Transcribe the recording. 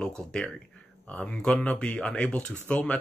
Local dairy. I'm gonna be unable to film at